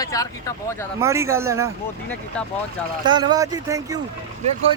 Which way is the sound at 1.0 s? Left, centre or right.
Centre.